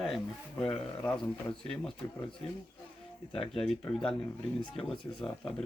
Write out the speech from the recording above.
Ми разом працюємо, співпрацюємо. І так, я відповідальний в Рівненській області за табір.